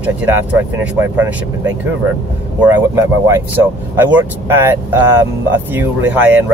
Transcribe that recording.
I did after I finished my apprenticeship in Vancouver, where I met my wife. So I worked at a few really high-end